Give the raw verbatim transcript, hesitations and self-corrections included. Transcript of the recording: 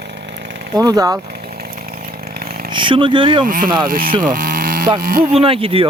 Onu da al. Şunu görüyor musun abi? Şunu. Bak, bu buna gidiyor.